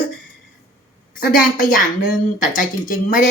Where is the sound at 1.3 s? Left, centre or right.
Left.